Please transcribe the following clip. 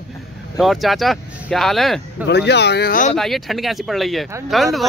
और चाचा क्या हाल है? बढ़िया है। ये बताइए ठंड कैसी पड़ रही है? ठंड।